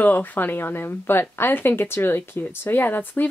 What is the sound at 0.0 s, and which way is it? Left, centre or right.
A woman's voice, left.